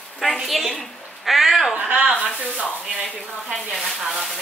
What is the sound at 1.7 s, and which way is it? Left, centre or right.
Speech, right.